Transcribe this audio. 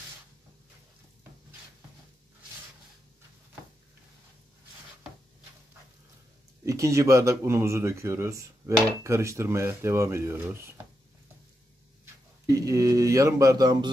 İkinci bardak unumuzu döküyoruz ve karıştırmaya devam ediyoruz. Yarım bardağımızı